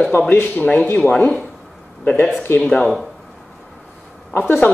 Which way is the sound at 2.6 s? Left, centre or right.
Centre.